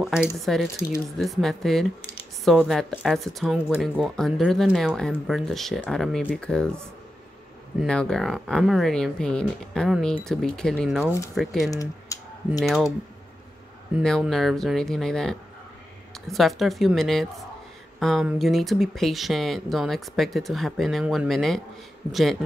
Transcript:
I decided to use this method so that the acetone wouldn't go under the nail and burn the shit out of me, because no, girl, I'm already in pain. I don't need to be killing no freaking nail nerves or anything like that. So after a few minutes, you need to be patient. Don't expect it to happen in 1 minute. Gently.